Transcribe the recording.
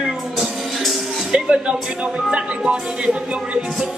Even though you know exactly what it is that you're really.